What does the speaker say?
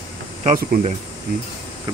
다섯 군데.